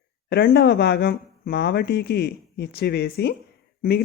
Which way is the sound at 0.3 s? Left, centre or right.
Left.